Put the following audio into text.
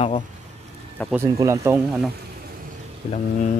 Ako. Tapusin ko lang tong ano, ilang.